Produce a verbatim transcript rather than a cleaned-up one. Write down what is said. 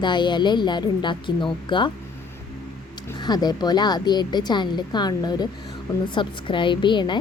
എന്തായാലും എല്ലാവരും ഉണ്ടാക്കി നോക്കുക. അതേപോലെ ആദ്യമായിട്ട് ചാനൽ കാണുന്നവർ ഒന്ന് സബ്സ്ക്രൈബ് ചെയ്യണേ.